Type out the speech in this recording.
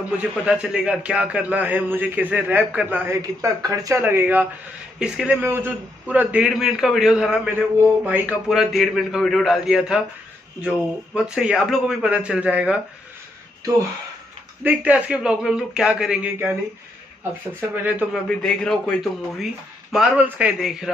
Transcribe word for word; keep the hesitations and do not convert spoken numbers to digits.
मुझे पता चलेगा क्या करना है, मुझे कैसे रैप करना है, कितना खर्चा लगेगा। इसके लिए मैं वो जो पूरा डेढ़ मिनट का वीडियो था ना, मैंने वो भाई का पूरा डेढ़ मिनट का वीडियो डाल दिया था, जो बहुत सही है, आप लोगों को भी पता चल जाएगा। तो देखते हैं आज के ब्लॉग में हम लोग क्या करेंगे क्या नहीं। अब सबसे पहले तो मैं अभी देख रहा हूँ कोई तो मूवी मार्वल्स का ही देख रहा।